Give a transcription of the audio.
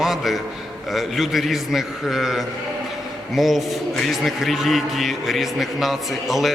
Громади, люди різних мов, різних релігій, різних націй, але